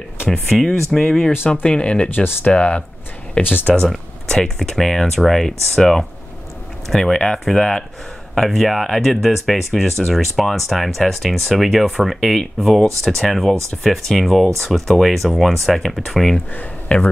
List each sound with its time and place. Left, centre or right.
0.3 s speech: centre
1.5 s speech: left
4.4 s speech: centre
16.5 s speech: left